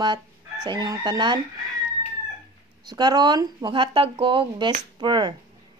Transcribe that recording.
Sa inyong tanan. So karon maghatag ko og best pair.